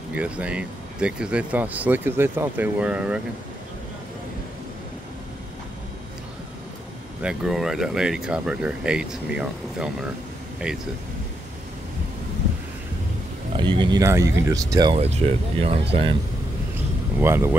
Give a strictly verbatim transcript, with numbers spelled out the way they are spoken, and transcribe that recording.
Guess they ain't thick as they thought, slick as they thought they were, I reckon. That girl right, that lady cop right there hates me on filming her. Hates it. Uh, you can, you know how you can just tell that shit. You know what I'm saying? By the way.